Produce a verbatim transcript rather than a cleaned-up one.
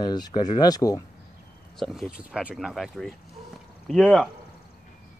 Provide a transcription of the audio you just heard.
Has graduated high school. Sutton K. Fitzpatrick, not factory. Yeah.